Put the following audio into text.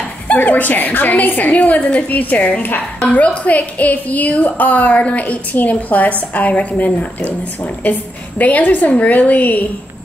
We're sharing. I'm gonna make some new ones in the future. Okay. Real quick, if you are not 18 and plus, I recommend not doing this one. They answer some really